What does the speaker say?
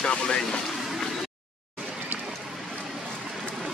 ចាប់លេង។